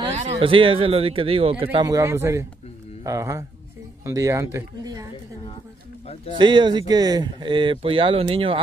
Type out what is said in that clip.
Pues sí, eso es lo que digo, que estábamos grabando serie. Ajá. Un día antes. Un día antes del 24. Sí, así que pues ya los niños.